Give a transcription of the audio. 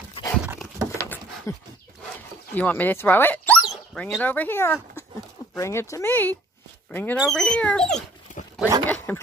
You want me to throw it? Bring it over here. Bring it to me. Bring it over here. Bring it.